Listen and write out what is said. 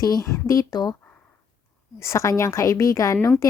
Dito sa kanyang kaibigan nung.